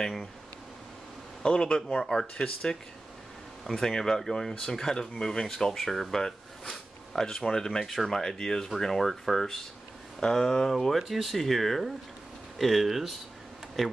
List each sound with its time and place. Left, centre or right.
0.0 s speech: centre
1.4 s speech: centre
3.7 s speech: centre
11.0 s speech: centre